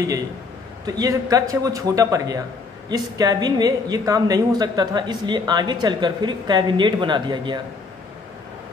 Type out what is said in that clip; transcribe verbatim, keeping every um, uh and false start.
गई। तो ये जो कक्ष है वो छोटा पड़ गया, इस कैबिन में ये काम नहीं हो सकता था, इसलिए आगे चलकर फिर कैबिनेट बना दिया गया।